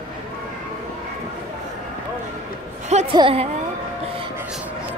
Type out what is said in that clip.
What the hell?